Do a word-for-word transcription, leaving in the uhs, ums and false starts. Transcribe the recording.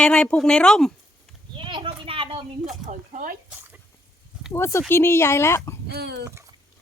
อะไรผูกในร่ม เย้โรบินาเดิมนี่เหงือกเผยเคย ว่าสุกินี่ใหญ่แล้ว เออ